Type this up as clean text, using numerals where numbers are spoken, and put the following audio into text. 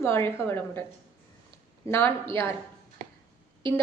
வாழ்க வளமுடன். நான் யார்? இந்த